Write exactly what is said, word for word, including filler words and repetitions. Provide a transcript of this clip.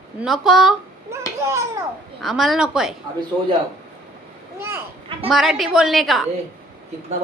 नको, आम्हाला नकोय. अभी सो जाओ. मराठी बोलने का. ए, कितना.